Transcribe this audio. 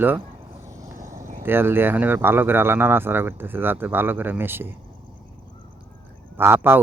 তেল দিয়ে এখন এবার ভালো করে আলা নাড়াচাড়া করতেছে যাতে ভালো করে মেশে। ভাপা।